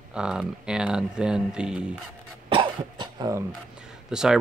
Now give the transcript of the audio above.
And then the